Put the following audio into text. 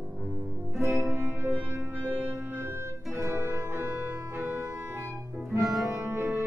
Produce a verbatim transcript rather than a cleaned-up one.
(no speech)